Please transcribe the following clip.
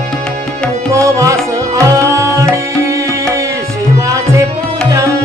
उपवास आणि शिवाचे पूजन.